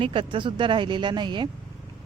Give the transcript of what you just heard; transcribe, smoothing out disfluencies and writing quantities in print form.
आणि कच्चासुद्धा राहिलेला नाही आहे.